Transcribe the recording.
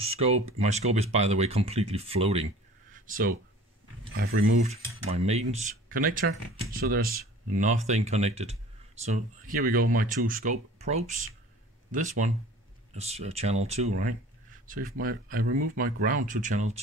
Scope. My scope is, by the way, completely floating. So I've removed my mains connector, so there's nothing connected. So here we go, my two scope probes. This one is channel 2, right? So if I remove my ground to channel